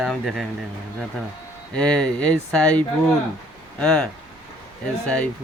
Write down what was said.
আমি দেখাই, আমি দেখাই। এই সাইফুল, হ্যাঁ, এই সাইফুল।